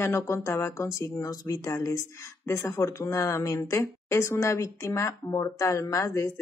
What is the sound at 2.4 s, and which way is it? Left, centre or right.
Speech, left.